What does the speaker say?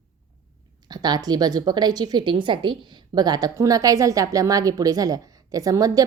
आता आतली बाजू पकडायची फिटिंगसाठी. बघा आता खुणा काय झाल्या त्या आपल्या मागे पुढे झाल्या, त्याचा मध्य.